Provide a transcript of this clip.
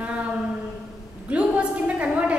Glucose కింద convert.